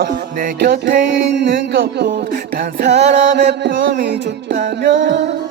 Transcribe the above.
내 곁에 있는 것보단 사람의 품이 좋다면.